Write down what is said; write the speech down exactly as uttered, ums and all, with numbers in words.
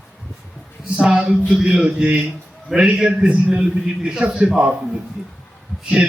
Sir উত্তর দিল যে আমেরিকান প্রেসিডেন্ট হলো পৃথিবীর সবচেয়ে পাওয়ারফুল ব্যক্তি। সে।